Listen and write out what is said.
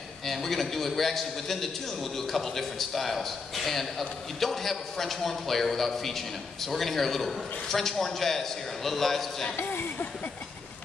And we're going to do it, we're actually within the tune, we'll do a couple different styles. And you don't have a French horn player without featuring him. So we're going to hear a little French horn jazz here on Little Liza Jane.